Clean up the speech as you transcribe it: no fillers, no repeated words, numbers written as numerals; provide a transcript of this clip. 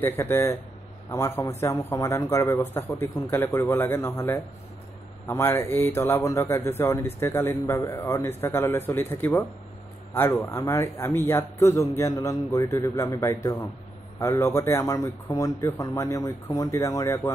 তেখেতে আমাৰ সমস্যাসমূহ সমাধান কৰাৰ ব্যৱস্থা অতি সোনকালে কৰিব লাগে, নহ'লে আমাৰ এই তলাবন্ধ কাৰ্যসূচী অনিৰ্দিষ্টকাললৈ চলি থাকিব আৰু আমি ইয়াতকৈও জংগী আন্দোলন গঢ়ি তুলিবলৈ আমি বাধ্য হ'ম। আৰু লগতে আমাৰ মুখ্যমন্ত্ৰী, সন্মানীয় মুখ্যমন্ত্ৰী ডাঙৰীয়াকো।